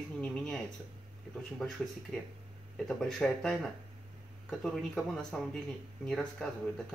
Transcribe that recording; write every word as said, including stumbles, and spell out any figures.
Не меняется. Это очень большой секрет. Это большая тайна, которую никому на самом деле не рассказывают до конца.